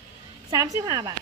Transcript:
35 บาท